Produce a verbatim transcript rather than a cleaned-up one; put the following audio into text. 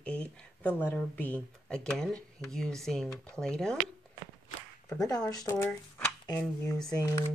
The letter B. Again, using Play-Doh from the dollar store and using